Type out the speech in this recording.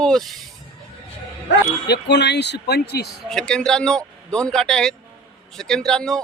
7925. शेतकरी मित्रांनो, दोन काटे आहेत. शेतकरी मित्रांनो.